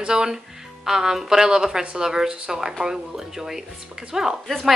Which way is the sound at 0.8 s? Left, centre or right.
Centre.